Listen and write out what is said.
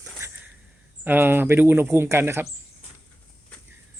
ไปดูอุณหภูมิกันนะครับ